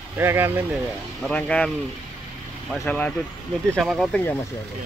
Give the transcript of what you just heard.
Saya akan ini ya, menerangkan masalah itu nyuci sama coating ya Mas ya.